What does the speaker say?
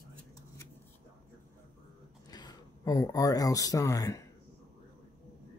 Oh, R.L. Stine.